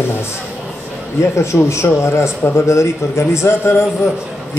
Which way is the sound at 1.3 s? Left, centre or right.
Left.